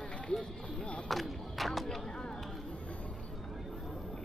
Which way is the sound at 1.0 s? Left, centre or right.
Centre.